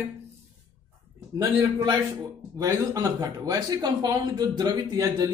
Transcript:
Non electrolytes वैद्युत अनपघट, वैसे compound जो द्रवित या जलीय।